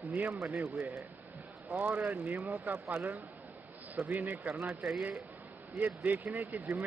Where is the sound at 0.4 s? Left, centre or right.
Right.